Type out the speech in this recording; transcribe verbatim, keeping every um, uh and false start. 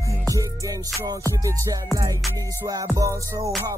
Kick game strong, keep it jet like me. So I ball so hard.